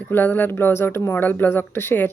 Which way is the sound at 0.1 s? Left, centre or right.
Left.